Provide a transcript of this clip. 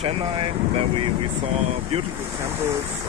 Chennai, where we saw beautiful temples.